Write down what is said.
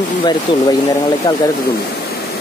വരത്തുള്ളൂ, വൈകുന്നേരങ്ങളിലേക്ക് ആൾക്കാർ എത്തത്തുള്ളൂ.